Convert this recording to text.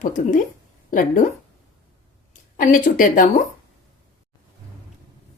పోతుంది లడ్డు. అన్నీ చుట్టేద్దాము.